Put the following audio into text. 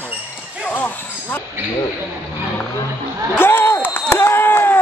Yeah! Yeah!